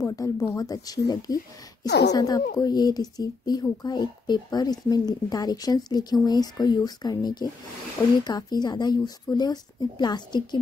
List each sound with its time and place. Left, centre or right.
0.0 s a woman's voice: left